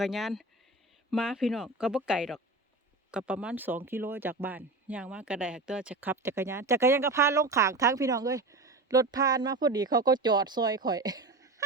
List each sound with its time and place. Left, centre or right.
0.0 s speech: centre